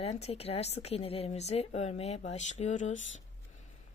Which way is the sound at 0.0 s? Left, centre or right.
Left.